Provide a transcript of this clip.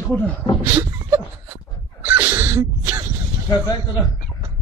Runter. Perfekt, oder?